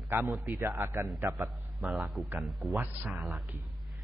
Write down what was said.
Kamu tidak akan dapat melakukan kuasa lagi.